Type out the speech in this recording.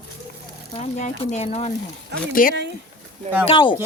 บ้านยายคือแน่นอนค่ะ 7 9